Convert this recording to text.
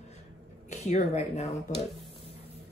here right now, but.